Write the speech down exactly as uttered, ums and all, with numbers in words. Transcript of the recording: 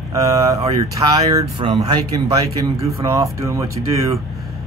uh, or you're tired from hiking, biking, goofing off, doing what you do.